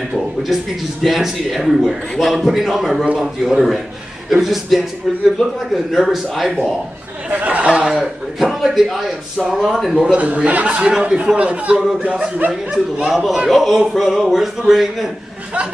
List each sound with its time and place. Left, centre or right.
1.0 s a man's voice: centre
7.2 s speech: right
7.8 s a man's voice: centre
10.1 s speech: right
10.8 s speech: centre
13.1 s a man's voice: centre